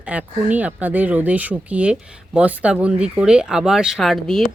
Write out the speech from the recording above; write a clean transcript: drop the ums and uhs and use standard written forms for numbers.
এখনই আপনাদের রোদে শুকিয়ে বস্তাবন্দি করে আবার সার দিয়ে।